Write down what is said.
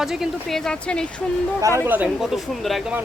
কিন্তু পেয়ে যাচ্ছেন এই সুন্দর কালারগুলো দেখেন কত সুন্দর, একদম।